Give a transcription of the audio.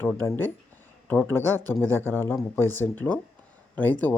Road అండి. టోటల్గా 9 ఎకరాల 30 సెంట్లు. రైతు.